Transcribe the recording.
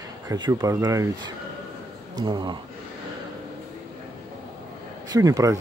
Хочу поздравить. Сегодня праздник.